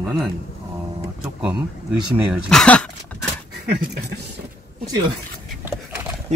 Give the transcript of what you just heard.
거는 조금 의심의 여지가. 혹시 여기.